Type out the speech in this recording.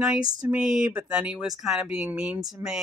nice to me, but then he was kind of being mean to me.